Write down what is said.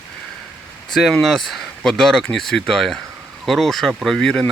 Це в нас подарок Несвітая. Хороша, провірена.